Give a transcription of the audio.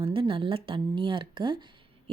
வந்து நல்லா தண்ணியாக இருக்குது.